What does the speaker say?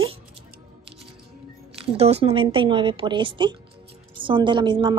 $2.99 por este. Son de la misma